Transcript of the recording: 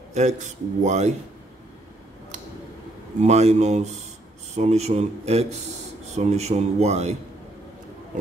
Xy minus summation x summation y.